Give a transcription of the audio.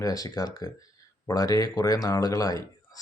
രാശിക്കാർക്ക് വളരെ കുറേ നാളുകളായി.